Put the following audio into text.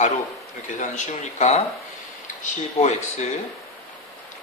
바로 계산 쉬우니까 15x.